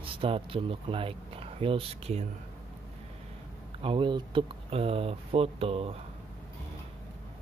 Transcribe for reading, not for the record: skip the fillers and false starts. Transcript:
Start to look like real skin. I will took a photo.